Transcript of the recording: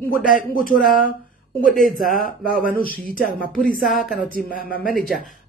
Kungotora, kungodedza vanozviita, mapurisa kana kuti mamaneja.